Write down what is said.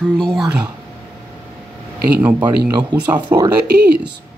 Florida. Ain't nobody know who South Florida is.